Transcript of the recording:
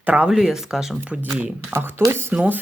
Травлює, скажімо, події, а хтось носить.